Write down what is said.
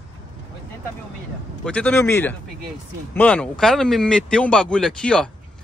80 mil milha. 80 mil milha. Eu peguei, sim. Mano, o cara me meteu um bagulho aqui, ó.